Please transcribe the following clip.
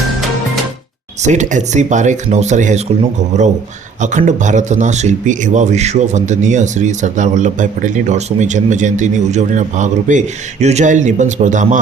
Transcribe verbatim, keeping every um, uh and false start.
શેઠ HC Parekh Navsari હાઈસ્કૂલનું ગૌરવ. અખંડ ભારતના શિલ્પી એવા વિશ્વ વંદનીય શ્રી સરદાર વલ્લભભાઈ પટેલની દોઢસોમી જન્મ જયંતિની ઉજવણીના ભાગરૂપે યોજાયેલ નિબંધ સ્પર્ધામાં.